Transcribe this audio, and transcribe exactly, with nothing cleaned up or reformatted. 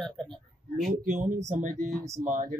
کرنا۔ لوک کیوں نہیں سمجھدے سامان؟